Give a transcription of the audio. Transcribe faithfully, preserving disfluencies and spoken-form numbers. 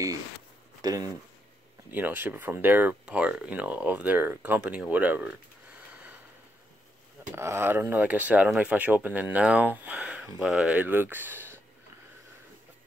Didn't, you know, ship it from their part, you know, of their company or whatever. I don't know, like I said, I don't know if I should open it now, but it looks.